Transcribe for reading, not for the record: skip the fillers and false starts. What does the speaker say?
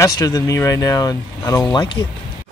Faster than me right now, and I don't like it.